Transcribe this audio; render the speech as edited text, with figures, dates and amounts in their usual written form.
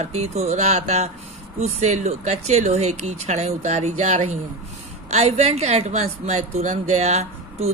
प्रतीत हो रहा था उससे कच्चे लोहे की छड़ें उतारी जा रही हैं। I went at once, मैं तुरंत गया, टू।